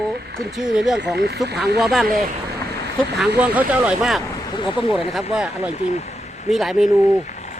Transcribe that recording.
ขึ้นชื่อในเรื่องของซุปหางวัวบ้างเลย ซุปหางวัวเขาจะอร่อยมาก ผมขอโปรโมทหน่อยนะครับว่าอร่อยจริง มีหลายเมนู